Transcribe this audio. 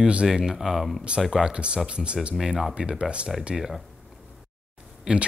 Using psychoactive substances may not be the best idea. In